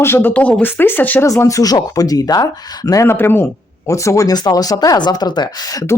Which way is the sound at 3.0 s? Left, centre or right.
Left.